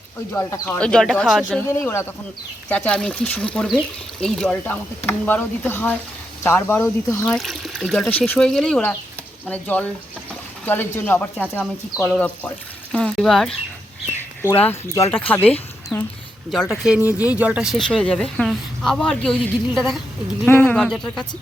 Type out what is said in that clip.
ওই জলটা খাওয়ার ওই জলটা খাওয়ার জন্য। শেষ হয়ে গেলেই ওরা তখন চেঁচামেচি শুরু করবে। এই জলটা আমাকে তিনবারও দিতে হয়, চারবারও দিতে হয়। এই জলটা শেষ হয়ে গেলেই ওরা মানে জলের জন্য আবার চেঁচামেচি কলরব করে। এবার ওরা জলটা খাবে, জলটা খেয়ে নিয়ে যেই জলটা শেষ হয়ে যাবে, আবার কি ওই যে গ্রিলটা দেখা, এই গ্রিলটা দরজাটার কাছে।